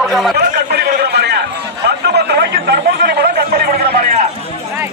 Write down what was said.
Cut பண்ணி கொடுக்குற பாருங்க. 10 10 ரூபாய்க்கு தர்பூசணி பழம் கட் பண்ணி கொடுக்குற பாருங்க.